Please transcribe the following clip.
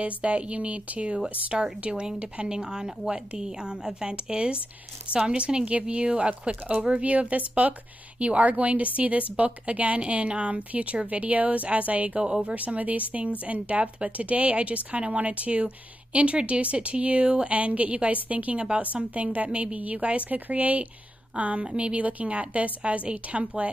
Is that you need to start doing depending on what the event is. So I'm just going to give you a quick overview of this book. You are going to see this book again in future videos as I go over some of these things in depth, but today I just kind of wanted to introduce it to you and get you guys thinking about something that maybe you guys could create, maybe looking at this as a template.